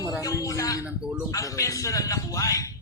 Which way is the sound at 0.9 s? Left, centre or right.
Centre.